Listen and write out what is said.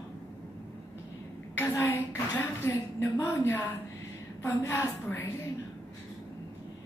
Because I contracted pneumonia from aspirating.